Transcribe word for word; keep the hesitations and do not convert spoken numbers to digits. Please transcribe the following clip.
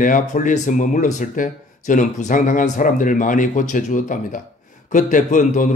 네아폴리에서 머물렀을 때 저는 부상당한 사람들을 많이 고쳐주었답니다. 그때 번 돈으로.